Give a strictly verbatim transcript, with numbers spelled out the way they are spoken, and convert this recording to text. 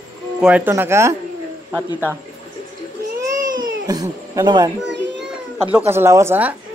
Kwarto na ka? Ha, tita? Ano man? Hadlok ka sa lawas, ha?